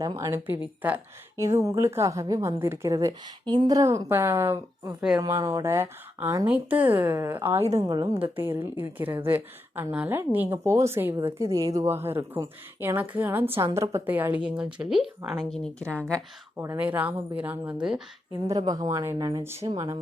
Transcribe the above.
அனுப்பி வைத்தார். இது உங்களுக்காகவே வந்திருக்கிறது. இந்திர பெருமானோட அனைத்து ஆயுதங்களும் இந்த தேரில் இருக்கிறது. அதனால் நீங்கள் போர் செய்வதற்கு இது ஏதுவாக இருக்கும். எனக்கு ஆனால் சந்தர்ப்பத்தை அழியுங்கன்னு சொல்லி வணங்கி நிற்கிறாங்க. உடனே ராமபிரான் வந்து இந்திர பகவானை நினச்சி மனம்